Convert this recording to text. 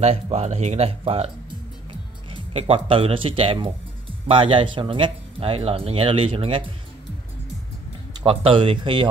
Đây và hiện đây, và cái quạt từ nó sẽ chạy 1-3 giây sau nó ngắt. Đấy là nó nhảy ra ly sau nó ngắt. Quạt từ thì khi.